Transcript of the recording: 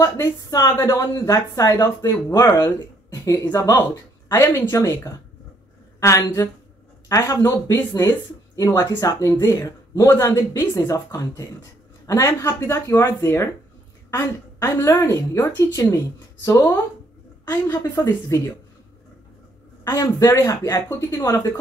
What this saga down that side of the world is about. I am in Jamaica and I have no business in what is happening there more than the business of content. And I am happy that you are there and I'm learning. You're teaching me. So I'm happy for this video. I am very happy. I put it in one of the